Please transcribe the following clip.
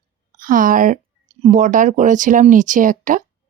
আর border করেছিলাম নিচে একটা।